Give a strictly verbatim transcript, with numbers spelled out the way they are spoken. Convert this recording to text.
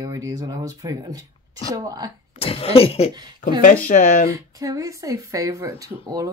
Already is when I was putting on. Do you know what I Confession. Can we say favorite to all of